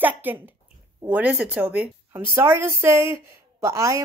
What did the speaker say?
Second. What is it, Toby? I'm sorry to say, but I am.